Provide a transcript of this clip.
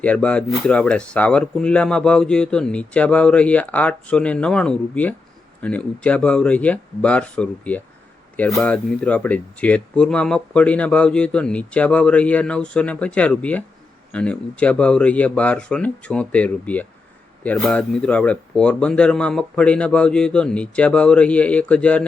ત્યારબાદ મિત્રો, આપણે સાવરકુંડલામાં ભાવ જોઈએ તો નીચા ભાવ રહ્યા 899 રૂપિયા અને ઊંચા ભાવ રહ્યા 1200 રૂપિયા. ત્યારબાદ મિત્રો, આપણે જેતપુરમાં મગફળીના ભાવ જોઈએ તો નીચા ભાવ રહ્યા 950 રૂપિયા અને ઊંચા ભાવ રહ્યા 1276 રૂપિયા. ત્યારબાદ મિત્રો, આપણે પોરબંદરમાં મગફળીના ભાવ જોઈએ તો નીચા ભાવ રહ્યા 1000.